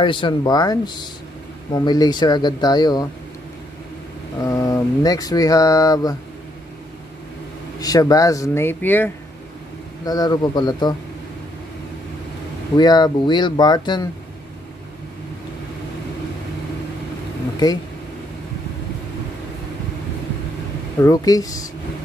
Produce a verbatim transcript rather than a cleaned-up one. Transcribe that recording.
Harrison Barnes. May laser agad tayo. Um, next we have Shabazz Napier. Lalaro pa pala to. We have Will Barton. Okay. Rookies.